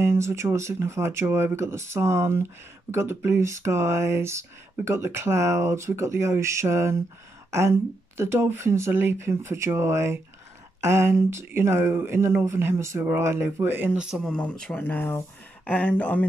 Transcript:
Which all signify joy. We've got the sun, we've got the blue skies, we've got the clouds, we've got the ocean, and the dolphins are leaping for joy. And, you know, in the Northern Hemisphere where I live, we're in the summer months right now, and I'm in